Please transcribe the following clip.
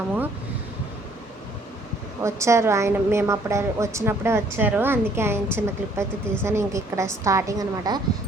వచ్చారు ఆయన, మేము అప్పుడే వచ్చినప్పుడే వచ్చారు. అందుకే ఆయన చిన్న క్లిప్ అయితే తీసాను. ఇంక ఇక్కడ స్టార్టింగ్ అనమాట.